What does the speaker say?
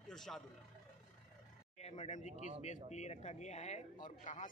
Irshadullah. Madam जी, किस base के लिए रखा गया है और कहाँ?